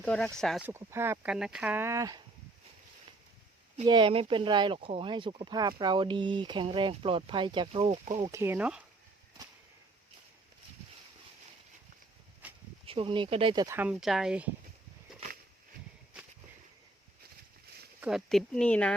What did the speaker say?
ก็รักษาสุขภาพกันนะคะ แย่ไม่เป็นไรหรอกขอให้สุขภาพเราดีแข็งแรงปลอดภัยจากโรคก็โอเคเนาะ ช่วงนี้ก็ได้แต่ทำใจ ก็ติดหนี้นะ